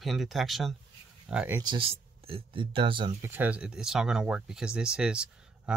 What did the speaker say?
Pin detection. It doesn't, because it's not going to work, because this is